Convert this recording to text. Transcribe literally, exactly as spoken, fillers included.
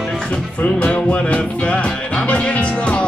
Jason Fool, I wanna fight. I'm against all.